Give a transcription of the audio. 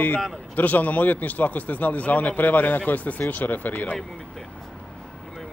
Državnom odvjetništvu ako ste znali za one prevare na koje ste se jučer referirali? Ima imunitet.